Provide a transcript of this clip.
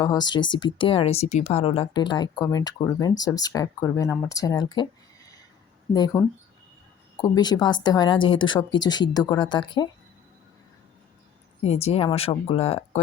সহজ রেসিপিতে। আর রেসিপি ভালো লাগলে লাইক কমেন্ট করবেন, সাবস্ক্রাইব করবেন আমার চ্যানেলকে। দেখুন, খুব বেশি ভাজতে হয় না, যেহেতু সব কিছু সিদ্ধ করা থাকে। এই যে আমার সবগুলা।